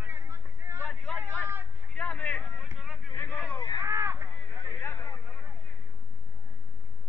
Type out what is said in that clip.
Iván, Iván, Iván, tirame.